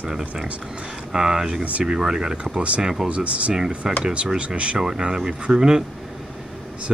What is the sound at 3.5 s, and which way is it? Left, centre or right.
Speech, centre.